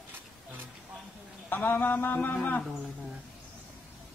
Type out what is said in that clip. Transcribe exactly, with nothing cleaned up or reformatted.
มามามามามา โดนอะไรมา